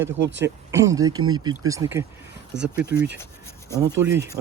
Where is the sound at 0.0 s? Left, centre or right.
Right.